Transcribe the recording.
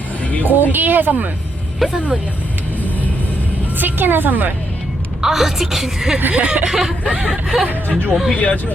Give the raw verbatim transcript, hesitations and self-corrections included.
고기 해산물. 해산물이요. 치킨 해산물. 아, 치킨. 진주 one pick이야지.